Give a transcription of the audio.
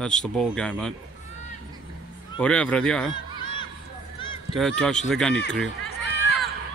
That's the ball game, mate. Ωραία βραδιά, ε. Τουλάχιστον δεν κάνει κρύο.